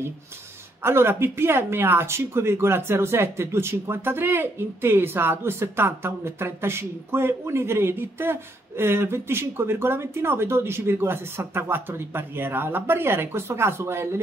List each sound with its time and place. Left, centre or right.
0.8 s speech: right